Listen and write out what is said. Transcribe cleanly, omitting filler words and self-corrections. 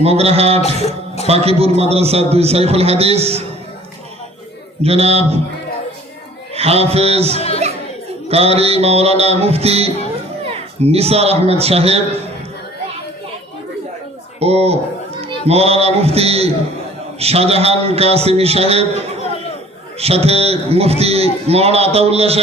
মগরাহাট পাকিপুর মাদ্রাসার দুই সাইখুল হাদিস জনাব হাফেজ কারি মাওলানা মুফতি নিসার আহমেদ সাহেব ও মাওলানা মুফতি শাহজাহান কাসিমি সাহেব, সাথে মুফতি মাওলানা আতাউল্লাহ।